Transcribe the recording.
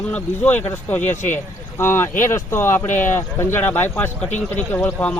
બીજો એક રસ્તો જે છે એ રસ્તો આપણે કંજેડા બાયપાસ કટિંગ તરીકે ઓળખવામાં.